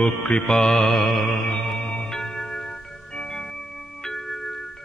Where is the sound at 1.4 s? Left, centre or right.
Left.